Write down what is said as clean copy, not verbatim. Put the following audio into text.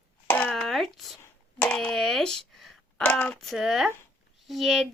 4, 5, 6, 7.